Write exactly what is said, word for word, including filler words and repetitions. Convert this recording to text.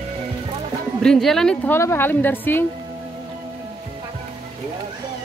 Berinjela ni thola ba halim darsing.